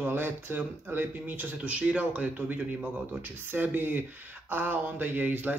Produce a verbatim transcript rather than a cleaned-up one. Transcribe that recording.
Toalet, lepi Mića se tuširao, kada je to vidio nije mogao doći sebi, a onda je izletio.